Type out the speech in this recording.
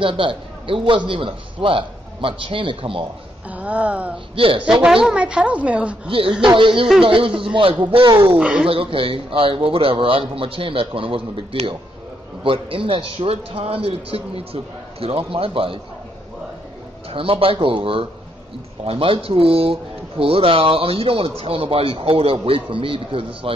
That back. It wasn't even a flat. My chain had come off. Oh. Yeah. So like, why won't my pedals move? Yeah, no, it was just more like, whoa. It was like, okay, all right, well, whatever. I can put my chain back on. It wasn't a big deal. But in that short time that it took me to get off my bike, turn my bike over, find my tool, pull it out. I mean, you don't want to tell nobody, hold up, wait for me, because it's like,